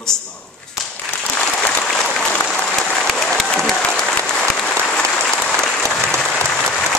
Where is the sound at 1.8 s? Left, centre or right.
Centre.